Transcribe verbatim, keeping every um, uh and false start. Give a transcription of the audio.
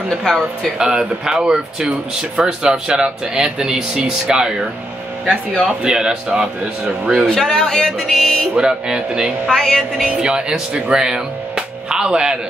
The Power of Two. Uh, The Power of Two. First off, shout out to Anthony C. Skyer. That's the author? Yeah, that's the author. This is a really, really Shout out, good Anthony. Book. What up, Anthony? Hi, Anthony. If you're on Instagram, holla at us.